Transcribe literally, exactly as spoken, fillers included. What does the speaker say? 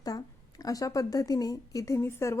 अशा पद्धतीने इथे मी सर्व.